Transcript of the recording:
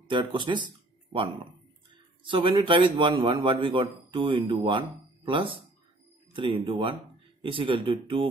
Third question is 1 1. So when we try with 1 1, what we got? 2 into 1 plus 3 into 1 is equal to 2.